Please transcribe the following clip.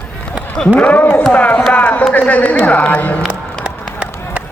ลูกสาบาตุกใจนี่หลาย